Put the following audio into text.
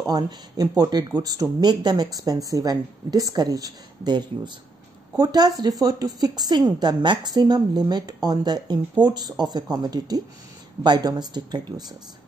On imported goods to make them expensive and discourage their use. Quotas refer to fixing the maximum limit on the imports of a commodity by domestic producers.